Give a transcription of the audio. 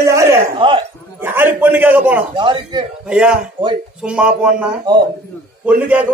யாரு யாருக்கு பொண்ணு கேட்க போனோம்? யாருக்கு? ஐயா சும்மா போனா பொண்ணு கேட்க.